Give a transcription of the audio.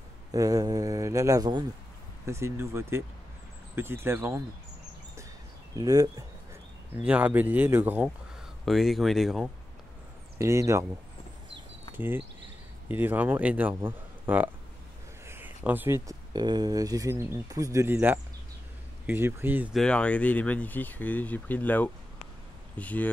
La lavande, ça c'est une nouveauté. Petite lavande. Le mirabellier, le grand. Regardez comme il est grand. Il est énorme. Okay. Il est vraiment énorme. Hein. Voilà. Ensuite, j'ai fait une pousse de lilas que j'ai prise. D'ailleurs, regardez, il est magnifique. Regardez, j'ai pris de là-haut.